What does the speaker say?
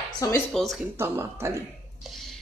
Só meu esposo que ele toma, tá ali.